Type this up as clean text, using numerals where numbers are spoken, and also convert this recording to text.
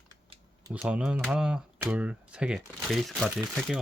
우선은 하나, 둘, 세 개, 베이스까지 3개가.